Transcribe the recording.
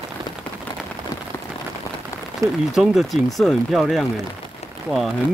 这雨中的景色很漂亮哎，哇，很。